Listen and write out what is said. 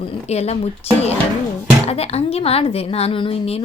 ಎಲ್ಲ ಮುಚ್ಚಿ ಎಲ್ಲನೂ ಅದೇ ಹಂಗೆ ಮಾಡಿದೆ ನಾನು. ಇನ್ನೇನು.